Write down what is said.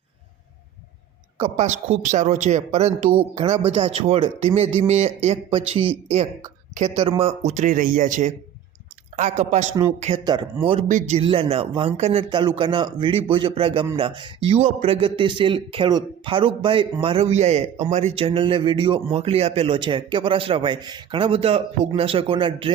કપાસ ખૂબ સારો છે, પરંતુ ઘણા બધા છોડ ધીમે ધીમે એક પછી એક ખેતરમાં ઉતરી રહ્યા છે. આ કપાસનું ખેતર મોરબી જિલ્લાના વાંકાનેર તાલુકાના વીડી ભોજપરા ગામના યુવા પ્રગતિશીલ ખેડૂત ફારૂકભાઈ મારવિયાએ અમારી ચેનલને વિડીયો મોકલી આપેલો છે કે પરાશરાભાઈ, ઘણા બધા ફૂગનાશકોના.